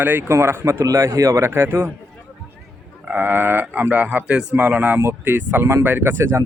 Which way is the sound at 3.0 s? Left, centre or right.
Right.